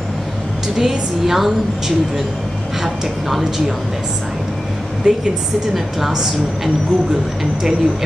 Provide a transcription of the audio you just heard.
Today's young children have technology on their side. They can sit in a classroom and Google and tell you.